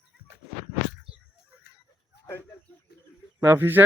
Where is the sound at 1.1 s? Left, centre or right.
Centre.